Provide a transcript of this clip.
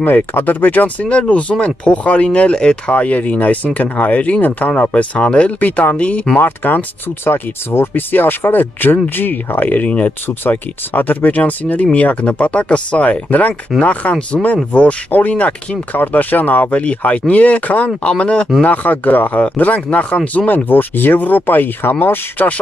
1։ Ադրբեջանցիներն ուզում են փոխարինել այդ հայերին, այսինքն հայերին ընդհանրապես հանել պիտանի մարդկանց ցուցակից, որպեսզի աշխարհը ջնջի հայերին այդ ցուցակից։ Ադրբեջանցիների միակ նպատակը սա է։ Նրանք նախանձում են, որ օրինակ Քիմ Քարդաշյանը ավելի հայտնի է, քան ԱՄՆ նախագահը։ Նրանք նախանձում են, որ Եվրոպայի համար